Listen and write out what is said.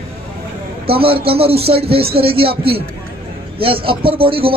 कमर कमर उस side face करेगी आपकी। Yes, upper body घुमा।